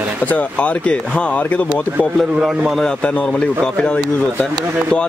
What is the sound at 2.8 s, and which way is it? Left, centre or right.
Speech, centre.